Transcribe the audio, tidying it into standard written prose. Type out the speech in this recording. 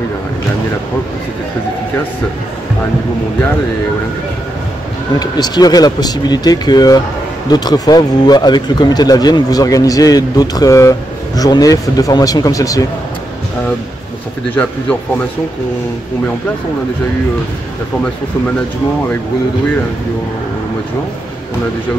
Il a amené la preuve que c'était très efficace à un niveau mondial et olympique. Donc, est-ce qu'il y aurait la possibilité que d'autres fois, vous, avec le comité de la Vienne, vous organisez d'autres journées de formation comme celle-ci? Ça fait déjà plusieurs formations qu'on met en place. On a déjà eu la formation sur le management avec Bruno Doué là, au mois de juin. On a déjà